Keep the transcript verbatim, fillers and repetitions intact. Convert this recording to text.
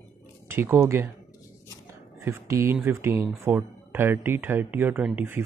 ठीक हो गया। Fifteen fifteen four thirty thirty और ट्वेंटी।